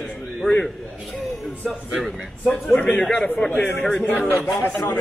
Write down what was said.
Who are you? Stay with me. I mean, you got a fucking Harry Potter Obama.